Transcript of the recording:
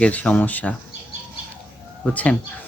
সমস্যা, বুঝছেন?